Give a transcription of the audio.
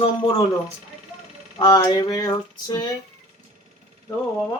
নম্বর হলো। আর এবারে হচ্ছে দেবো বাবা।